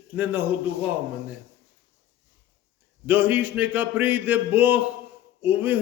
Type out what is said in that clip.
Не нагодував мене. До грішника прийде Бог у вигляді.